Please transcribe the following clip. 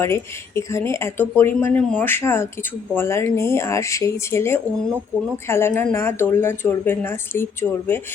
এখানে এত পরিমাণে মশা, কিছু বলার নেই। আর সেই ছেলে অন্য কোনো খেলনা না দোলনা চড়বে না স্লিপ চড়বে।